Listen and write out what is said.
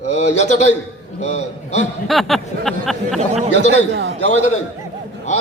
याचा टाईम, याचा टाईम, जेवायचा टाईम.